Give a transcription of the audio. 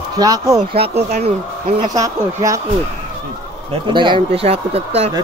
Sako, sako kano. Ang sako, sako. Daytoy. Adda gayam ti sako tatta.